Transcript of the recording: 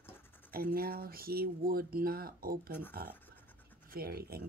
And now he would not open up. Very angry.